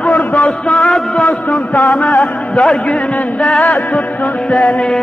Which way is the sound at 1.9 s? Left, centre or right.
Left.